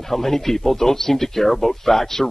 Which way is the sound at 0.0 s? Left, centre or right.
Centre.